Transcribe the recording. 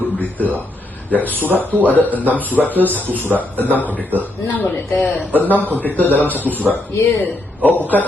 Berita yang surat tu ada enam surat ke satu surat? Enam kontraktor. Enam kontraktor. Enam kontraktor dalam satu surat. Ya. Oh, bukan.